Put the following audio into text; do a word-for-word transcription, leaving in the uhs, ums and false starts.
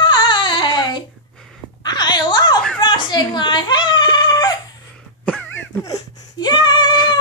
Hi! I love brushing my hair! Yay!